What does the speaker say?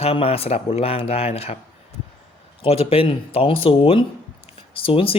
ถ้ามาสลับบนล่างได้นะครับ ก็จะเป็นตอง0 0